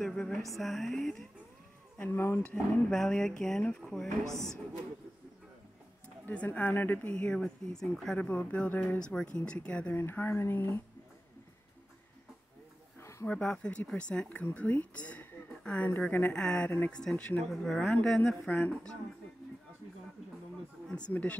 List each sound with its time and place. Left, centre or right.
0.0 s a sound: centre
0.6 s speech: centre
2.0 s speech: left
2.4 s speech: centre
4.2 s a woman's voice: right
6.2 s speech: centre
7.2 s speech: centre
8.2 s speech: centre
9.9 s speech: left
13.4 s a woman's voice: centre
21.1 s speech: centre